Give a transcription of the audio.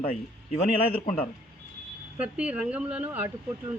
ఉంటాయి. ఇవన్నీ ఎలా ఎదుర్కొంటారు? ప్రతి రంగంలోనూ ఆటుపోట్లు.